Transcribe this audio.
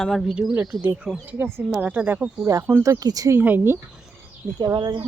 আমার ভিডিওগুলো একটু দেখো, ঠিক আছে? মেলাটা দেখো পুরো, এখন তো কিছুই হয়নি, বিকেলবেলা যখন।